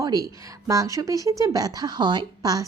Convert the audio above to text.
পরে মাংসপেশির যে ব্যথা হয়, পা।